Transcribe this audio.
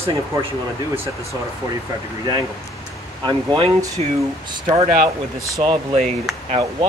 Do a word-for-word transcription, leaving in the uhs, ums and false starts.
First thing, of course, you want to do is set the saw at a forty-five degree angle. I'm going to start out with the saw blade out wide.